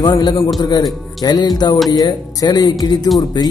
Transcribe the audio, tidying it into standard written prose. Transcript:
விளக்கம் கொடுத்திருக்காரு. ஜெயலலிதாவுடைய சேலையை கிழித்து ஒரு பெரிய